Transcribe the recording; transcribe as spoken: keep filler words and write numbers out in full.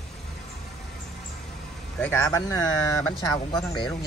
Kể cả bánh bánh sau cũng có thắng đĩa luôn nha.